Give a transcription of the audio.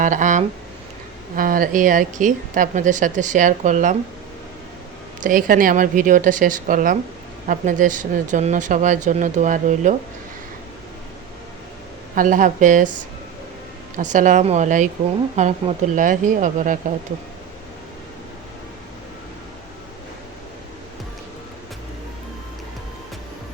আর আম আর এই আর কি। তা আপনাদের সাথে শেয়ার করলাম। তো এখানে আমার ভিডিওটা শেষ করলাম। আপনাদের জন্য সবার জন্য দোয়া রইল। আল্লাহ হাফেজ। আসসালামু আলাইকুম আ রহমতুল্লাহি আবরাকাতু।